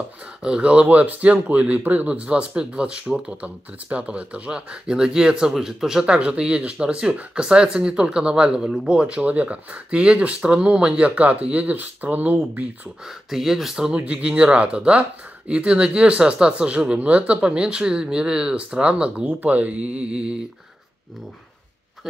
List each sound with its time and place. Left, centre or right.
0.4 s speech: centre
13.3 s speech: centre